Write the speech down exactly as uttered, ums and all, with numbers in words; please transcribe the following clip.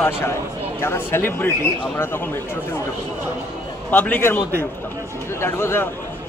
আসায় যারা সেলিব্রিটি, আমরা তখন মেট্রোতে উঠে পড়তাম, পাবলিকের মধ্যেই উঠতাম। That was a.